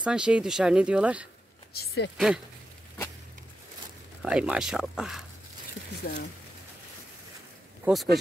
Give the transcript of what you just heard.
Şey düşer, ne diyorlar? Çise. Heh. Ay maşallah. Çok güzel. Koskoca.